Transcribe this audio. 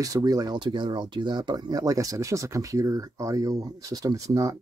The relay altogether, I'll do that. But like I said, it's just a computer audio system. It's not